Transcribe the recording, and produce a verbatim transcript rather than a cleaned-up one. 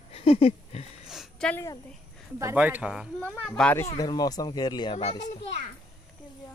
चले जाते। बैठा, बारिश इधर मौसम घेर लिया है बारिश का।